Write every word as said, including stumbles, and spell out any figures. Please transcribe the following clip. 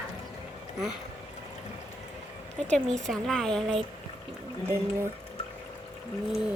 นะ ก็จะมีสาหร่ายอะไร เต็มเลย นี่